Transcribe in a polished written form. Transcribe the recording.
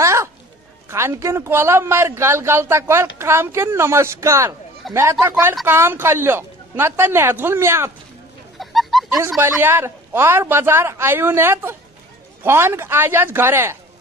खानकिन कोलम मार गल गल तक कॉल काम किन नमस्कार। मैं तो कॉल काम कर लो न तो नेतुल म्यात इस बलियार और बाजार आयु ने तो फोन आज घरे।